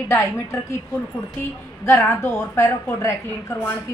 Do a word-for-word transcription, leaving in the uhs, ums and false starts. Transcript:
ढाई मीटर की फुल कुर्ती घरा दो और पैरों को ड्राई क्लीन करवाने की।